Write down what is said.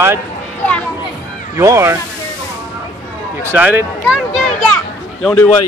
Yeah. You are? You excited? Don't do it yet. Don't do what?